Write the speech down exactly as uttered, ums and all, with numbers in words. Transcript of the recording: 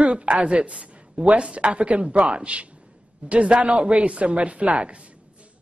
Group as its West African branch. Does that not raise some red flags?